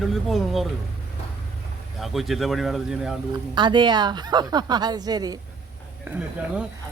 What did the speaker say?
ഉള്ളിൽ പോകുന്നു പറഞ്ഞു. ഞാൻ കൊച്ചിയിലത്തെ പണി വേണമെന്ന് ഞാൻ പോകുന്നു. അതെയാ, അത് ശരി. എന്നിട്ടാണ്.